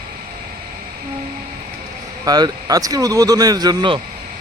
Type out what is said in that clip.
আর আজকের উদ্বোধনের জন্য